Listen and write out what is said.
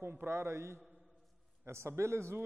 Comprar aí essa belezura.